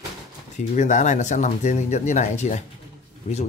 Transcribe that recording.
Thì cái viên đá này nó sẽ nằm trên nhẫn như này anh chị này. Ví dụ.